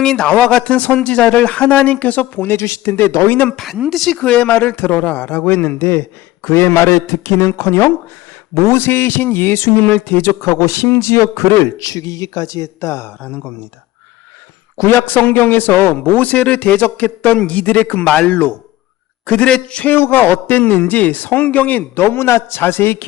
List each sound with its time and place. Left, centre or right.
0.0 s speech: centre; by 2.6 s left
2.6 s a man's voice: left
3.5 s speech: centre
4.1 s a man's voice: centre; by 12.6 s left
12.8 s a man's voice: left
13.1 s speech: left
14.8 s a man's voice: left; by 19.8 s centre
19.8 s a man's voice: left